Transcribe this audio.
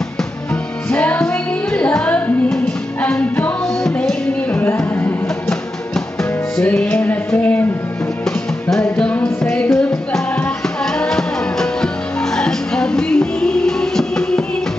Tell me you love me and don't make me cry. Say anything, but don't say goodbye. I believe.